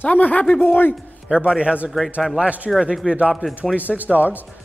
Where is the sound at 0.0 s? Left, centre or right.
Left.